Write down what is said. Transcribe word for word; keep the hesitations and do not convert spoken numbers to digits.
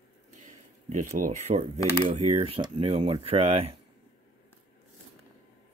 Just a little short video here, something new I'm gonna try.